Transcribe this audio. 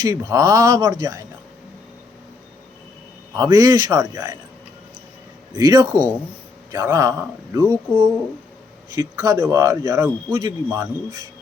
সেই ভাব আর যায় না, আবেশ আর যায় না। এইরকম যারা লোক শিক্ষা দেওয়ার যারা উপযোগী মানুষ।